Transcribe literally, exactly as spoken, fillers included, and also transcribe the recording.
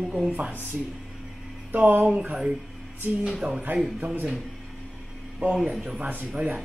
公法師，當佢知道睇完通勝幫人做法事嗰日。